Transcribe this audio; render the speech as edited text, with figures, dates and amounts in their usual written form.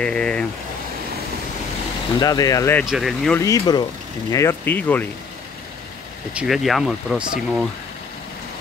Andate a leggere il mio libro, i miei articoli e ci vediamo al prossimo.